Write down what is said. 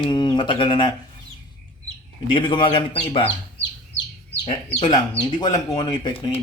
Matagal na na hindi kami gumagamit ng iba. Eh, ito lang, hindi ko alam kung anong effect ng iba.